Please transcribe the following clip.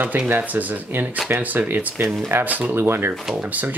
Something that's as inexpensive. It's been absolutely wonderful. So